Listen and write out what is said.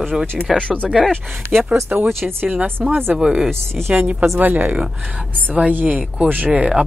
Тоже очень хорошо загораешь. Я просто очень сильно смазываюсь, я не позволяю своей коже.